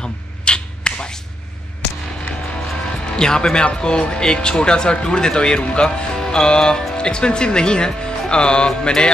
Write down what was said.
हम। बाय। यहाँ पे मैं आपको एक छोटा सा टूर देता हूँ ये रूम का। एक्सपेंसिव नहीं है। मैंने।